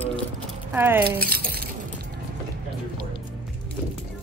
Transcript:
Hi.